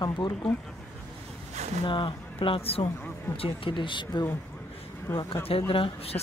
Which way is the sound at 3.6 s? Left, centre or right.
Left.